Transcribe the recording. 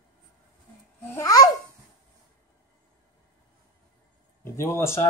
Иди, лошара.